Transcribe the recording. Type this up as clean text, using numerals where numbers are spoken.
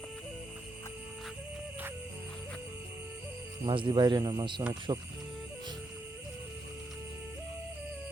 মাছ দিয়ে বাইরে না, মাছ অনেক শক্ত।